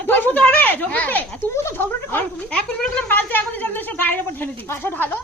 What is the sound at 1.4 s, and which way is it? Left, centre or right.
Speech, left.